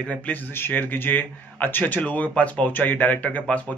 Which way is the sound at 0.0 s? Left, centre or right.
Left.